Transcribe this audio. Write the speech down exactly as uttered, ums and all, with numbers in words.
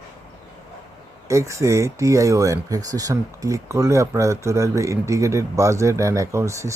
X A T I O N, vexation click করলে আপনারা চলে আসবে integrated budget and account.